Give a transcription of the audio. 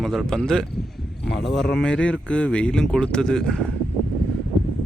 முதல் பந்து. மழை வர்ற மாரி இருக்குது, வெயிலும் கொளுத்துது.